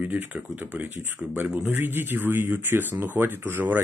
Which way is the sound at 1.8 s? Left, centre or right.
Right.